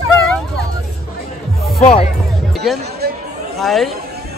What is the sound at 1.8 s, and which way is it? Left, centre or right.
Speech, left.